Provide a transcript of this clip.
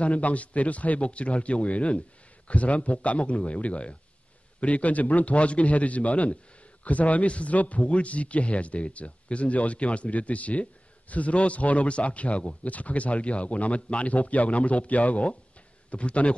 하는 방식대로 사회복지를 할 경우에는 그 사람 복 까먹는 거예요, 우리가요. 그러니까 이제 물론 도와주긴 해야 되지만은 그 사람이 스스로 복을 짓게 해야지 되겠죠. 그래서 이제 어저께 말씀드렸듯이 스스로 선업을 쌓게 하고 착하게 살게 하고 남을 많이 돕게 하고 남을 돕게 하고 또 불단에.